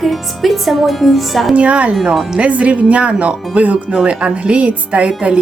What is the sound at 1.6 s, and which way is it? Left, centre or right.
Speech, right.